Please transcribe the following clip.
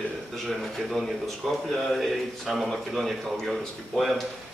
Države Makedonije do Skoplja i sama Makedonija kao geografski pojam.